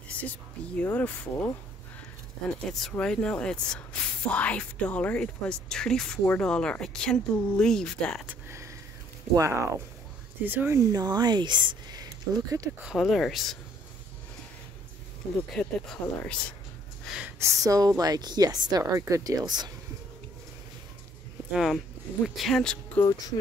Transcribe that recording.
This is beautiful, and it's right now it's $5. It was $34. I can't believe that. Wow, these are nice. Look at the colors. Look at the colors. So like, yes, there are good deals. We can't go through.